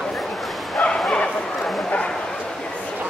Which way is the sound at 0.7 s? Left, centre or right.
Centre.